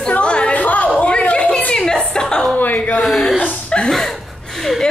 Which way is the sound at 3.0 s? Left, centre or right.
Centre.